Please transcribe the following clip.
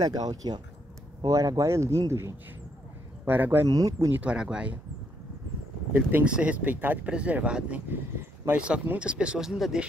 Legal aqui, ó. O Araguaia é lindo, gente. O Araguaia é muito bonito, o Araguaia. Ele tem que ser respeitado e preservado, né? Mas só que muitas pessoas ainda deixam.